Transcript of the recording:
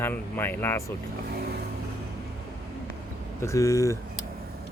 ใหม่ล่าสุดครับ ก็คือ